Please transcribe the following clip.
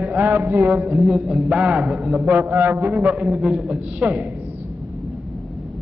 Ideas and his environment, and above all, giving that individual a chance.